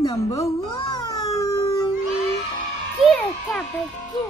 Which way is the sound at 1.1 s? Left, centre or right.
Centre.